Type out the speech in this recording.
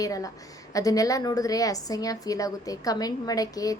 ಇರಲ್ಲ. ಅದನ್ನೆಲ್ಲ ನೋಡಿದ್ರೆ ಅಸಹ್ಯ ಫೀಲ್ ಆಗುತ್ತೆ. ಕಮೆಂಟ್ ಮಾಡೋಕ್ಕೆ.